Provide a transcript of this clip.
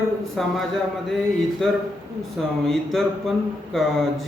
समाजामध्ये इतर पण.